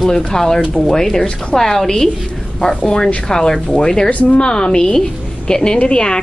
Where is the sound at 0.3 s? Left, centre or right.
Centre.